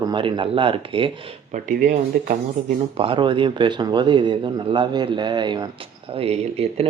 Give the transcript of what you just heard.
ஒரு மாதிரி நல்லா இருக்குது. பட் இதே வந்து கமருதீனும் பார்வதியும் பேசும்போது இது எதுவும் நல்லாவே இல்லை. இவன் அதாவது எத்தனை.